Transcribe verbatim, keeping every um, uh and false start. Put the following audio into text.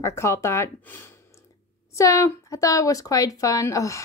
Are called that. So I thought it was quite fun. Oh,